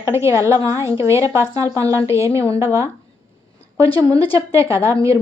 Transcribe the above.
ఎక్కడికి వెళ్ళమా? ఇంక వేరే పర్సనల్ పనులు అంటూ ఏమీ ఉండవా? కొంచెం ముందు చెప్తే కదా మీరు.